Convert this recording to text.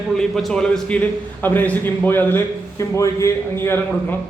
പുള്ളി ഇപ്പോൾ ചോല വിസ്കിയിൽ അഭിനയിച്ച് കിംബോയ്, അതിൽ കിംബോയ്ക്ക് അംഗീകാരം കൊടുക്കണം.